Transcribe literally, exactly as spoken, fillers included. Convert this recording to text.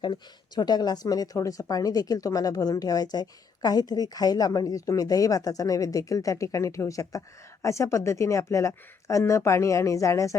ठिकाणी छोट्या ग्लासमध्ये थोडंसं पाणी देखील तुम्हाला भरून ठेवायचं आहे. काहीतरी खायला म्हणजे तुम्ही दही भाताचा नैवेद्य देखील त्या ठिकाणी ठेवू शकता. अशा पद्धतीने आपल्याला अन्न, पाणी आणि जाण्यासाठी.